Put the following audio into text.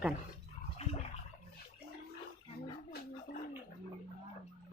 กัน